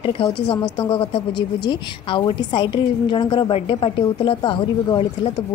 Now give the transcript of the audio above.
ଖାଉଛି ସମସ୍ତଙ୍କ କଥା ବୁଝି ବୁଝି। ଆଉ ଏଠି ସାଇଡ଼୍ରେ ଜଣଙ୍କର ବର୍ଥଡ଼େ ପାର୍ଟି ହେଉଥିଲା, ତ ଆହୁରି ବି ଗହଳି ଥିଲା ତ।